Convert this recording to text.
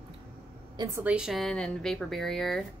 Insulation and vapor barrier.